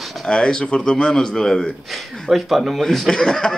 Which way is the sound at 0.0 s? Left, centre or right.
Centre.